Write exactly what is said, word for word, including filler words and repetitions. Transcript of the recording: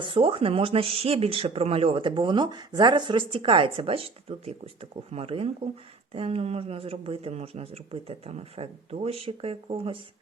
Сохне, можна ще більше промальовувати, бо воно зараз розтікається. Бачите, тут якусь таку хмаринку темну можна зробити, можна зробити там ефект дощика якогось.